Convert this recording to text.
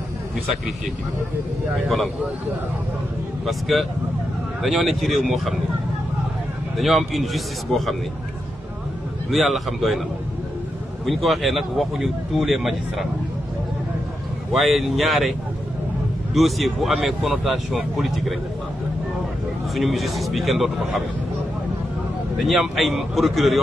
Ñu sacrifier kilifa, duñ ko nangu, parce que dañoo ne ci réew moo xam ne dañoo am une justice boo xam ne lu Yàlla xam doy na. Buñ ko waxee nag, waxuñu tous les magistrats, waaye ñaare dossier bu amee connotation politique rek, suñu justice bi kenn dootu ko xamee. Dañuy am ay procureur yoo.